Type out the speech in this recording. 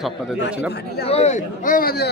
আপনাদের দেখছিলাম।